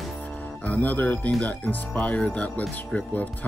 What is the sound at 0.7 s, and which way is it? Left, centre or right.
Speech, left.